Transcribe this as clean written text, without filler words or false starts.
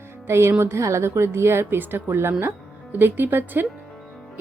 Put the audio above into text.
তাই এর মধ্যে আলাদা করে দিয়ে আর পেস্টটা করলাম না। তো দেখতেই পাচ্ছেন।